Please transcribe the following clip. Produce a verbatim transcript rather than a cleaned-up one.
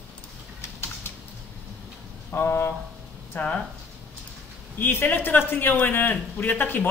어, 자, 이 select 같은 경우에는 우리가 딱히 뭐